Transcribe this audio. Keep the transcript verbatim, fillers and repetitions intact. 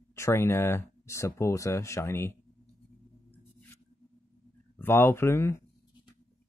Trainer Supporter Shiny. Vileplume.